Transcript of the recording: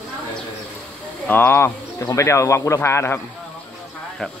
อ๋อเดี๋ยวผมไปเดี๋ยววังบุรพานะครับ ครับ